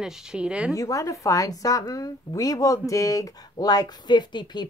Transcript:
Is cheating. You want to find something? We will dig like 50 people.